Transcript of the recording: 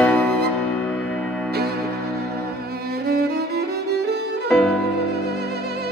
(no speech)